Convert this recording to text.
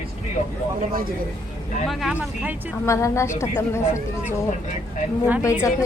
मग आम्हाला खायचे. आम्हाला नाश्ता करण्यासाठी जो मुंबईचा.